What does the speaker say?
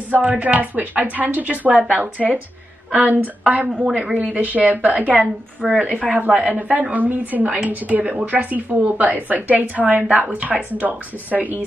Zara dress, which I tend to just wear belted, and I haven't worn it really this year, but again, for if I have like an event or a meeting that I need to be a bit more dressy for, but it's like daytime, that with tights and docks is so easy.